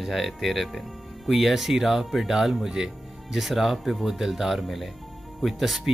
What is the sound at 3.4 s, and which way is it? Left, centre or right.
Speech, centre.